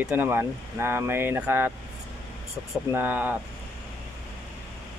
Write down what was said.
Dito naman na may nakasuksok na.